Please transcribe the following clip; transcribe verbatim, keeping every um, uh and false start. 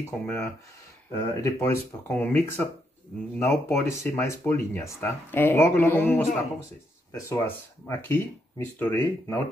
Como é, uh, depois com o mixer não pode ser mais bolinhas, tá? É. Logo, logo vou mostrar para vocês. Pessoas, aqui misturei, não.